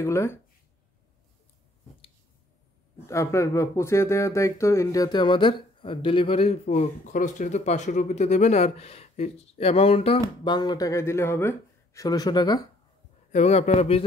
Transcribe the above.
এগুলো আপনার পৌঁছে দেওয়ার দায়িত্ব ইন্ডিয়াতে আমাদের। আর ডেলিভারি খরচটা শুধু 500 রুপিতে দেবেন, আর অ্যামাউন্টটা বাংলা টাকায় দিলে হবে 1600 টাকা। এবং আপনারা।